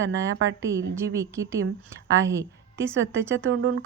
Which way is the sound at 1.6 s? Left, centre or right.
Right.